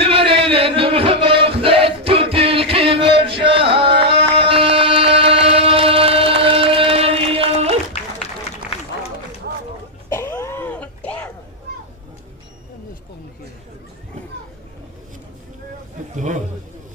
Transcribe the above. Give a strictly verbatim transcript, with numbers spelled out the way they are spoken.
مريد مخبخ ذات القيمة.